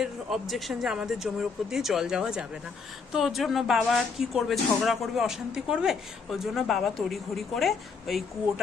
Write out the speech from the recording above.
Objection যে আমাদের জমির ওপর দিয়ে জল যাওয়া যাবে না। তো ওর জন্য বাবা কি করবে, ঝগড়া করবে, অশান্তি করবে, ওর জন্য বাবা তড়িঘড়ি করে ওই কুয়োটা।